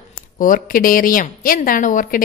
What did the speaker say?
Orchidarium. എന്താണ് orchid?